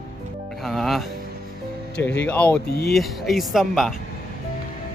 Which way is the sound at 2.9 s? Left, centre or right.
Centre.